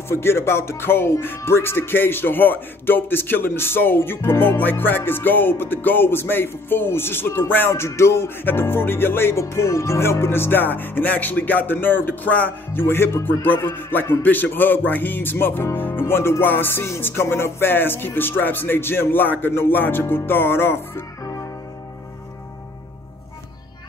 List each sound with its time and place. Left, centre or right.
0.1 s speech: left
12.7 s speech: left